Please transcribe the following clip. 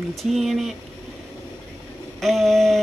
Tea in it. And